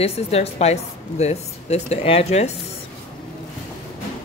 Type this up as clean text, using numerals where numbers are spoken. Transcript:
This is their spice list. This is the address.